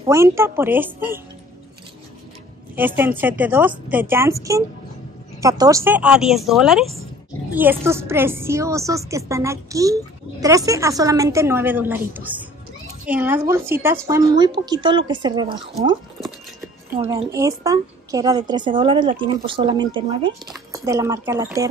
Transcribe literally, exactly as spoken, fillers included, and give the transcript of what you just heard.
Cuenta por este. Este en set de dos de Danskin, catorce a diez dólares. Y estos preciosos que están aquí, trece a solamente nueve dolaritos. En las bolsitas fue muy poquito lo que se rebajó. Como vean, esta que era de trece dólares la tienen por solamente nueve, de la marca La Terra.